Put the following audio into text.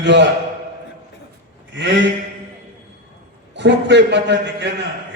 ही खूप काही मताधिक्यानं.